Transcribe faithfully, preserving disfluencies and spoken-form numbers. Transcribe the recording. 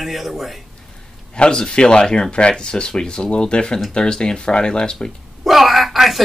Any other way. How does it feel out here in practice this week? Is it a little different than Thursday and Friday last week? Well, I, I think.